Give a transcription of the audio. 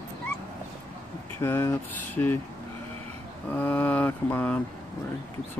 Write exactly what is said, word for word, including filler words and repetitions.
Okay, let's see. Uh, come on. Get some.